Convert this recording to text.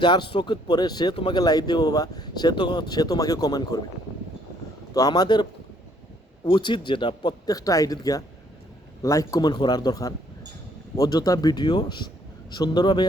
যার চোখে পড়ে সে তোমাকে লাইক দেবে বা সে তোমাকে কমেন্ট করবে। তো আমাদের উচিত যেটা প্রত্যেকটা আইডিত গিয়া লাইক কমেন্ট করার দরকার। অযথা ভিডিও সুন্দরভাবে।